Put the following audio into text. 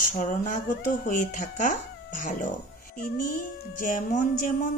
শরণাগত হয়ে থাকা ভালো। তিনি যেমন যেমন